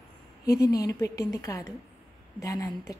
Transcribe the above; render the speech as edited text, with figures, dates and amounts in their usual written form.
ఇది నేను పెట్టింది కాదు, దాని అంతట.